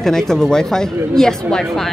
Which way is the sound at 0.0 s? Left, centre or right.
Centre.